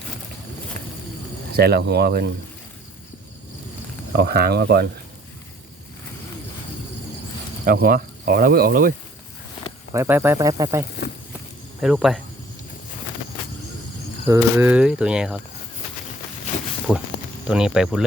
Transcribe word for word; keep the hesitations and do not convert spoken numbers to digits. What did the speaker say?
ใส่ละหัวเพิ่น เอาหางมาก่อน เอาหัวออกแล้วเว้ยออกแล้วเว้ย ไปไปไปไปไปไป ไปลูกไป เฮ้ยตัวใหญ่ครับ พุ่นตัวนี้ไปพุ่น